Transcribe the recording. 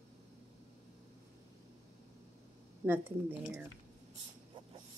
Nothing there.